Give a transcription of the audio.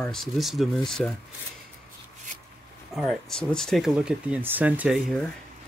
So this is the Musa. All right, so let's take a look at the Ensete here.